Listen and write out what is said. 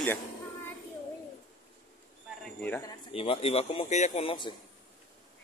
Mira, y va como que ella conoce.